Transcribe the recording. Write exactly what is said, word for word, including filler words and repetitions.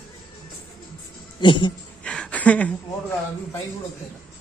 మూడు కాదు, అన్ని పైకి కూడా వస్తాయి.